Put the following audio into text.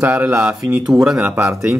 La finitura nella parte